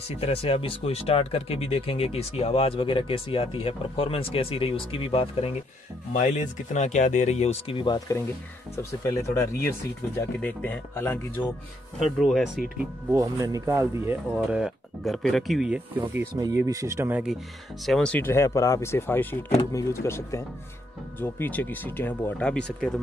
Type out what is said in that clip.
इसी तरह से अब इसको स्टार्ट करके भी देखेंगे कि इसकी आवाज़ वगैरह कैसी आती है, परफॉर्मेंस कैसी रही उसकी भी बात करेंगे, माइलेज कितना क्या दे रही है उसकी भी बात करेंगे। सबसे पहले थोड़ा रियर सीट पे जाके देखते हैं। हालांकि जो थर्ड रो है सीट की वो हमने निकाल दी है और घर पे रखी हुई है, क्योंकि इसमें ये भी सिस्टम है कि 7 सीटर है पर आप इसे 5 सीट के रूप में यूज कर सकते हैं। जो पीछे की सीटें हैं वो हटा भी सकते हैं। तो।